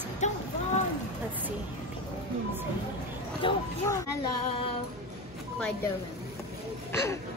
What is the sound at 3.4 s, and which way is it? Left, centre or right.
Speech, centre.